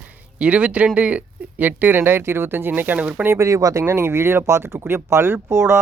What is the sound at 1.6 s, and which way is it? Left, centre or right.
Speech, right.